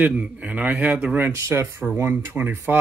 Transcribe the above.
Didn't, and I had the wrench set for 125.